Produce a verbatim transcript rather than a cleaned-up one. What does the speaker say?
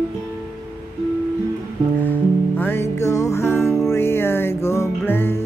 I go hungry, I go blind.